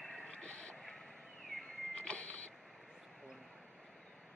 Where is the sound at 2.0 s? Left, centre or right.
Left.